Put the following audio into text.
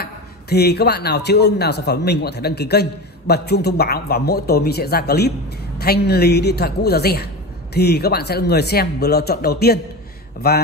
Thì các bạn nào chưa ưng nào sản phẩm mình cũng có thể đăng ký kênh, bật chuông thông báo và mỗi tối mình sẽ ra clip thanh lý điện thoại cũ giá rẻ. Thì các bạn sẽ là người xem vừa lựa chọn đầu tiên. Và.